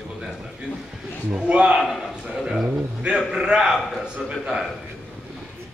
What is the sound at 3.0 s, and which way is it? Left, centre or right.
Speech, centre.